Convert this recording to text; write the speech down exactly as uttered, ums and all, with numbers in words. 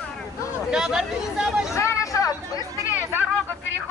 Так, организовали. Все решат, быстрее, дорогу переходим.